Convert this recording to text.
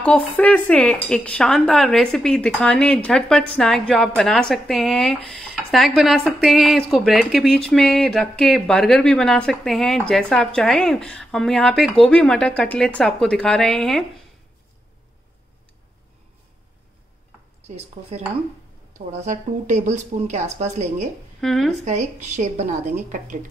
आपको फिर से एक शानदार रेसिपी दिखाने, झटपट स्नैक जो आप बना सकते हैं, स्नैक बना सकते हैं। इसको ब्रेड के बीच में रख के बर्गर भी बना सकते हैं, जैसा आप चाहें। हम यहाँ पे गोभी मटर कटलेट्स आपको दिखा रहे हैं। तो इसको फिर हम थोड़ा सा 2 टेबल स्पून के आसपास लेंगे, इसका एक शेप बना देंगे कटलेट।